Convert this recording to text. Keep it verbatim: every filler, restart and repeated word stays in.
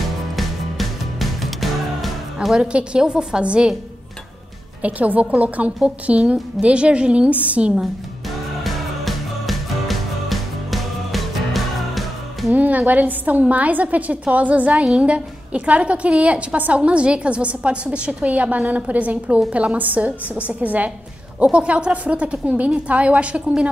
Agora o que que eu vou fazer é que eu vou colocar um pouquinho de gergelim em cima. Hum, agora eles estão mais apetitosos ainda. E claro que eu queria te passar algumas dicas. Você pode substituir a banana, por exemplo, pela maçã, se você quiser. Ou qualquer outra fruta que combine, tá? Eu acho que combina.